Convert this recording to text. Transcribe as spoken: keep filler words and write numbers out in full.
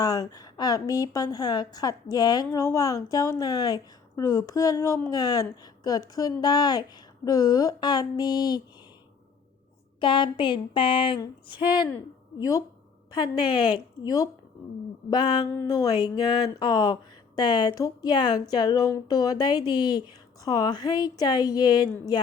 ๆ อาจมีปัญหาขัดแย้งระหว่างเจ้านายหรือเพื่อนร่วมงานเกิดขึ้นได้ หรืออาจมี การเปลี่ยนแปลง เช่น ยุบแผนก ยุบบางหน่วยงานออก แต่ทุกอย่างจะลงตัวได้ดี ขอให้ใจเย็นอย่า